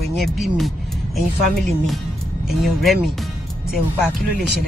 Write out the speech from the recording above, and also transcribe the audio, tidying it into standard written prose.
Ẹ̀yin ẹbí mi, ẹ̀yin family mi, ẹ̀yin ọ̀rẹ́ mi, tí ẹ wò pa kí ló lè ṣẹlẹ̀.